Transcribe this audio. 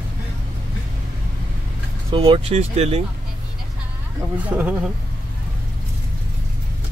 So what she is telling?